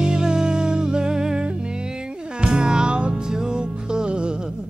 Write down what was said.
Even learning how to cook.